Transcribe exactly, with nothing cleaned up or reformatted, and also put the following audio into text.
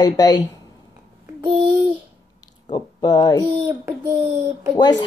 Toby. D. Good boy. D, D, D. Where's